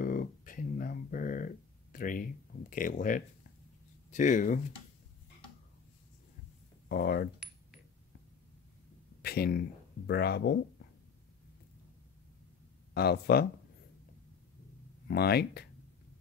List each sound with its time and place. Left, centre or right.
0.0 s music: left
2.7 s speech: left
6.9 s speech: left
9.2 s speech: left
12.9 s speech: left
15.0 s speech: left